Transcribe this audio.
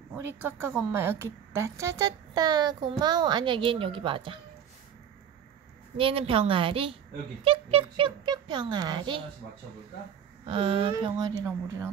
우리 깍깍 엄마 여기 있다. 찾았다. 고마워. 아니야, 얘는 여기 맞아. 얘는 병아리. 여기. 뿅뿅뿅 병아리. 하나씩 맞춰볼까? 아, 병아리랑 우리랑.